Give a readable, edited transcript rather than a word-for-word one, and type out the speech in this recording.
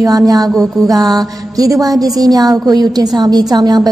ရွာများကိုကူးကာ ပြည်သူပိုင်ပစ္စည်းများကို ခိုးယူတင်ဆောင်ပြီး ချောင်းမြောင်း